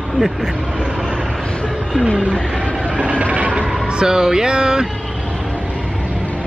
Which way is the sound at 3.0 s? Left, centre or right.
Right.